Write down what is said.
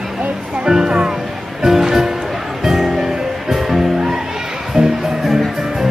875.